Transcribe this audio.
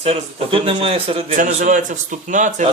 Це Отут немає середини. Це називається вступна, це.